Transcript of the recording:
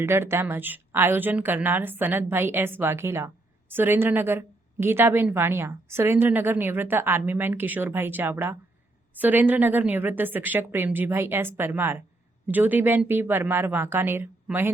Builder તેમજ આયોજન કરનાર સનતભાઈ એસ વાઘેલા, સુરેન્દ્રનગર, ગીતાબેન વાણિયા, સુરેન્દ્રનગર, નિવૃત્ત આર્મીમેન કિશોરભાઈ ચાવડા, સુરેન્દ્રનગર, નિવૃત્ત શિક્ષક પ્રેમજીભાઈ એસ પરમાર, જ્યોતિબેન પી પરમાર, વાંકાનેર, મહેન્દ્ર.